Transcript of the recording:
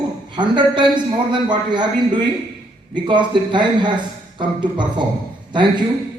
100 times more than what you have been doing, because the time has come to perform. Thank you.